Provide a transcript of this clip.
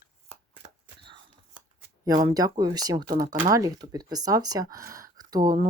Я вам дякую всім, хто на каналі, хто підписався, хто, ну,